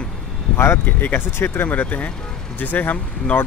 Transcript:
भारत के एक ऐसे क्षेत्र में रहते हैं जिसे हम नॉर्दर्न।